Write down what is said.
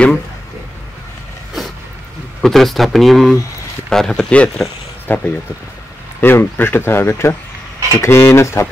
कुत्र स्थापनीयं गार्हपत्ये अत्र स्थापयतु। एवं पृष्ठतः आगच्छ, सुखेन स्थापय।